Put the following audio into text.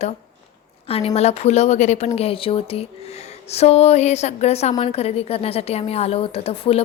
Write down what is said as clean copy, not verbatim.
आणि मला फुलं वगैरे पण घ्यायची होती. सो हे सगळं सामान खरेदी करण्यासाठी आम्ही आलो होतो. तर फुलं.